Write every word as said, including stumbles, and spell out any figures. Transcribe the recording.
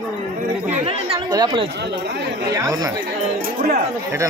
வேப்பிலை வச்சு.